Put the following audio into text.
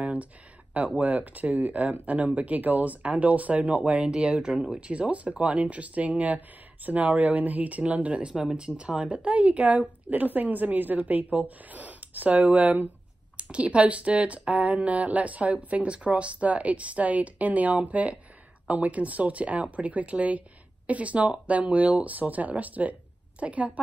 Around at work to a number of giggles, and also not wearing deodorant, which is also quite an interesting scenario in the heat in London at this moment in time. But there you go, little things amuse little people. So keep you posted, and let's hope, fingers crossed, that it stayed in the armpit and we can sort it out pretty quickly. If it's not, then we'll sort out the rest of it. Take care. Bye.